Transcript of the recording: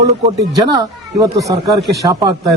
7 ಕೋಟಿ ಜನ ಇವತ್ತು ಸರ್ಕಾರಕ್ಕೆ ಶಾಪ ಆಗ್ತಾ.